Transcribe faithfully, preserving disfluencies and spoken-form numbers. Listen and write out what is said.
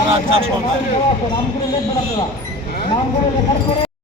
রাজ্জাক সরকার। নামগুলো লিখবেন আপনারা, নামগুলো লেখার পরে।